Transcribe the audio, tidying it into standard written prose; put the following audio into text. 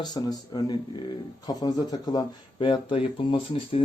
Örneğin kafanıza takılan veyahut da yapılmasını istediğiniz